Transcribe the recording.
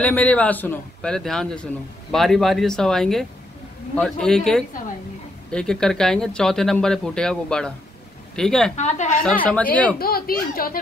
पहले मेरी बात सुनो, पहले ध्यान से सुनो। बारी बारी से सब आएंगे और एक एक एक एक करके आएंगे। चौथे नंबर पे फूटेगा गुब्बारा, ठीक है? हाँ, तो है ना, सब समझ गए हो? 1 2 3 चौथे।